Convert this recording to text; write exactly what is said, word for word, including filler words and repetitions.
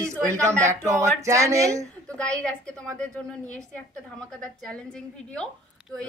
Welcome back to our channel. তো guys, আজকে তোমাদের জন্য নিয়ে এসেছি একটা ধামাকাদার চ্যালেঞ্জিং ভিডিও। তো।